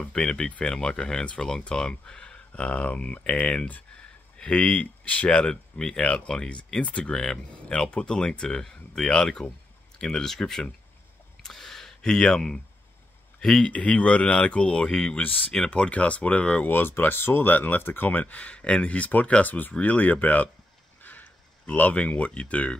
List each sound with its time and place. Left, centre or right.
0.0 s speech: left
5.4 s speech: centre
5.9 s speech: left; by 10.7 s centre
11.4 s a sound: centre
13.4 s speech: centre
13.7 s speech: left
15.1 s speech: left
15.5 s speech: centre
15.8 s speech: left
16.6 s speech: left
18.3 s speech: left
21.0 s a sound: left
21.9 s speech: left